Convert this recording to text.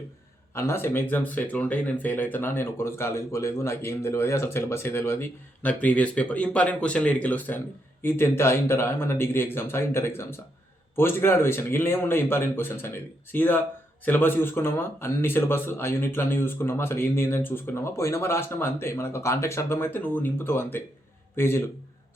అన్న sem exams ఎట్లా ఉంటాయి, నేను ఫెయిల్ అవుతున్నా, నేను ఒకరోజు కాలేజ్ పోలేదు, నాకు ఏం తెలియదు, అసలు సిలబస్ ఏ తెలియదు, నాకు previous paper important క్వశ్చన్లు ఎడికెళ్ళి వస్తాయండి. ఈ 10th, ఇంటరా, ఏమన్నా డిగ్రీ ఎగ్జామ్సా, ఇంటర్ ఎగ్జామ్సా, పోస్ట్ గ్రాడ్యుయేషన్ వీళ్ళు ఏమున్నాయి ఇంపార్టెంట్ క్వశ్చన్స్ అనేది. సీదా సిలబస్ చూసుకున్నామా, అన్ని సిలబస్ ఆ యూనిట్లు అన్నీ చూసుకున్నామా, అసలు ఏంది ఏందని చూసుకున్నామా, పోయినామా, రాసినామా, అంతే. మనకు కాంటాక్ట్స్ అర్థమైతే నువ్వు నింపుతావు అంతే పేజీలు.